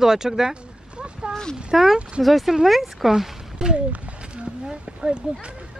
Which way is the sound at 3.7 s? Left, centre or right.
Right.